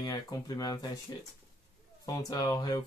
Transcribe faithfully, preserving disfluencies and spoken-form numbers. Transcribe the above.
Complimenten en shit. Ik vond het wel heel.